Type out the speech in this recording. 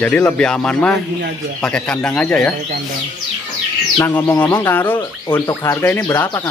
Jadi lebih aman mah pakai kandang aja ya. Pakai kandang. Nah, ngomong-ngomong Kang Arul, untuk harga ini berapa Kang?